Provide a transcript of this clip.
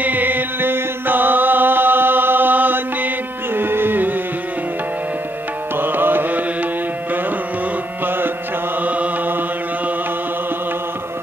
Nanak पार ब्रह्म पछाना।